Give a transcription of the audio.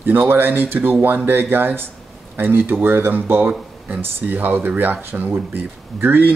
You know what I need to do one day, guys? I need to wear them both and see how the reaction would be. Green.